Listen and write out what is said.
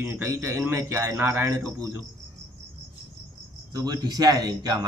कही तो इनमें क्या है, नारायण तो पूजो। तो वो ठिसिया रही क्या।